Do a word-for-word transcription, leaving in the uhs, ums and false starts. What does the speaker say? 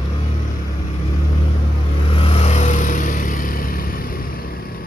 (no speech)